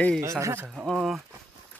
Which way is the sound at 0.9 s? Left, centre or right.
Centre.